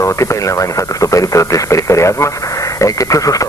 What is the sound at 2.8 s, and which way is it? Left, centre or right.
Speech, left.